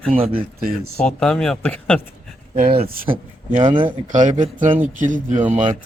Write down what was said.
Bununla birlikteyiz. Totem yaptık artık. Evet. Yani kaybettiren ikili diyorum artık.